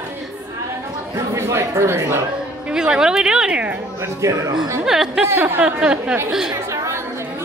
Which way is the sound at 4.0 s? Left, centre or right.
Right.